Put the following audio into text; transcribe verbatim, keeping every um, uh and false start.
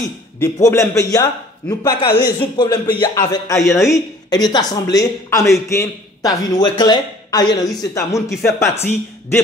Des problèmes pays, nous pas qu'à résoudre problème pays avec Ariel Henry, eh bien, t'assemblée américain, t'as vu nous clair, Ariel Henry c'est un monde qui fait partie des